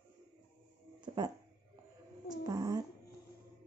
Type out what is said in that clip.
Cepat. Cepat.